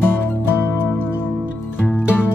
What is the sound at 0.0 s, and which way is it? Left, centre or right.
Music, left.